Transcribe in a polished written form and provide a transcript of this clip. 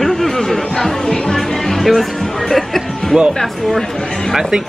It was well, fast forward. I think.